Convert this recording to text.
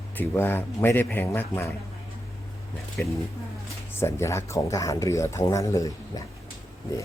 ถือว่าไม่ได้แพงมากมาย นะเป็น สัญลักษณ์ของทหารเรือทั้งนั้นเลยนะ นี่